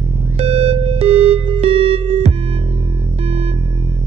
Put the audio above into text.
(no speech)